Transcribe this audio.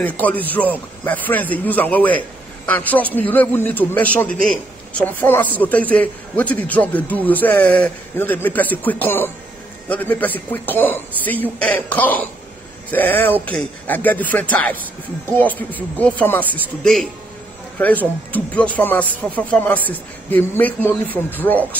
They call this drug. My friends, they use am well well. And trust me, you don't even need to mention the name. Some pharmacists go tell you say, what the drug they do? You say, you know, they make person quick come. You know, they make person quick come. CUM, come. Say, okay, I get different types. If you go hospital, if you go pharmacists today, some dubious pharmacists, they make money from drugs.